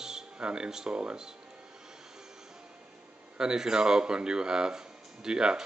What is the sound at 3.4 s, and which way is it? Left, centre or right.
Speech, centre.